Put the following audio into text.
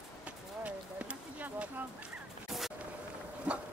Nein,